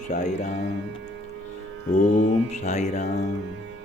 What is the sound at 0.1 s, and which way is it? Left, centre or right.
Mantra, left.